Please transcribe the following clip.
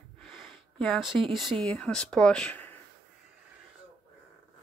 Yeah, see, you see this plush.